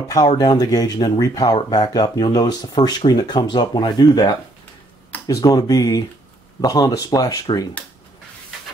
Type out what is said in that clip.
Power down the gauge and then repower it back up, and you'll notice the first screen that comes up when I do that is going to be the Honda splash screen.